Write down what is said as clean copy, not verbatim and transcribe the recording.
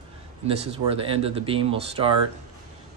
And this is where the end of the beam will start.